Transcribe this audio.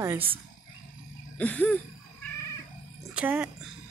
Guys. Cat.